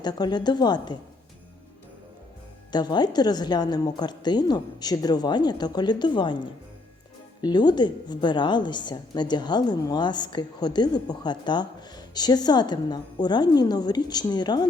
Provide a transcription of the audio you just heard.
Та колядувати. Давайте розглянемо картину "Щедрування та колядування". Люди вбиралися, надягали маски, ходили по хатах. Ще затемна, у ранній новорічний ранок.